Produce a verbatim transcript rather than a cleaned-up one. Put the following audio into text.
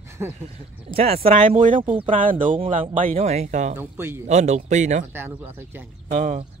អញ្ចឹងអាស្រែមួយហ្នឹងពូប្រើអណ្ដូងឡើងបីហ្នឹងហីក៏ អណ្ដូងពីរ អូអណ្ដូងពីរហ្នឹង ប៉ុន្តែអានោះវាអត់ទៅចាញ់ អឺ។